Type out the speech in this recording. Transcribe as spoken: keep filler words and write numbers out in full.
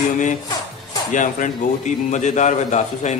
में। यह फ्रेंड्स बहुत ही मज़ेदार व धांसू सा।